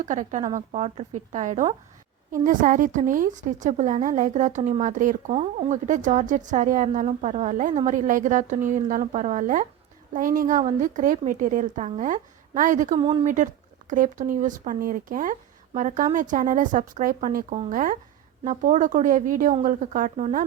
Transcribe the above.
கரெக்டாக நமக்கு border fit ஆகிடும். இந்த சாரீ துணி ஸ்டிச்சபிளான லைக்ரா துணி மாதிரி இருக்கும். உங்கள்கிட்ட ஜார்ஜெட் சாரியாக இருந்தாலும் பரவாயில்ல, இந்த மாதிரி லைக்ரா துணி இருந்தாலும் பரவாயில்ல. லைனிங்காக வந்து கிரேப் மெட்டீரியல் தாங்க. நான் இதுக்கு 3 மீட்டர் கிரேப் துணி யூஸ் பண்ணியிருக்கேன். மறக்காமல் சேனலை சப்ஸ்கிரைப் பண்ணிக்கோங்க. நான் போடக்கூடிய வீடியோ உங்களுக்கு காட்டணுன்னா.